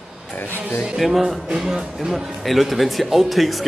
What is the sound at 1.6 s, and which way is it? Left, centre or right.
Speech, centre.